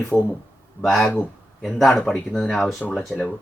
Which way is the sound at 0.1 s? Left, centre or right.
Left.